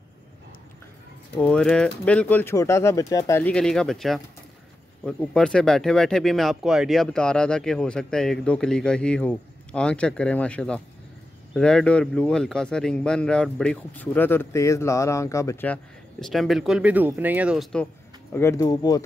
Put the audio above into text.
और बिल्कुल छोटा सा बच्चा, पहली कली का बच्चा। और ऊपर से बैठे बैठे भी मैं आपको आइडिया बता रहा था कि हो सकता है एक दो कली का ही हो। आँख चेक करें माशाल्लाह, रेड और ब्लू हल्का सा रिंग बन रहा है और बड़ी खूबसूरत और तेज़ लाल आँख का बच्चा है। इस टाइम बिल्कुल भी धूप नहीं है दोस्तों, अगर धूप हो।